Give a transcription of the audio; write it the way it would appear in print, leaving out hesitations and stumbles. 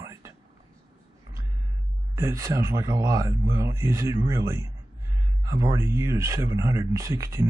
It. That sounds like a lot. Well, is it really? I've already used 769.